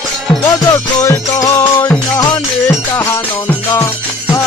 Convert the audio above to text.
Bhojo Chaitanya Nityananda.